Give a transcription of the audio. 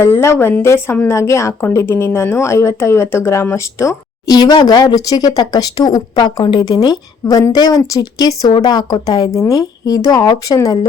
ಎಲ್ಲ ಒಂದೇ ಸಮನಾಗಿ ಹಾಕೊಂಡಿದ್ದೀನಿ ನಾನು, 50-50 ಗ್ರಾಮಷ್ಟು. ಇವಾಗ ರುಚಿಗೆ ತಕ್ಕಷ್ಟು ಉಪ್ಪು ಹಾಕೊಂಡಿದ್ದೀನಿ. ಒಂದೇ ಒಂದು ಚಿಟಿಕೆ ಸೋಡಾ ಹಾಕೋತಾ ಇದ್ದೀನಿ. ಇದು ಆಪ್ಷನಲ್ಲು.